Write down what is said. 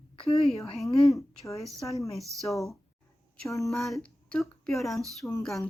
그 여행은 저의 삶에서 정말 특별한 순간.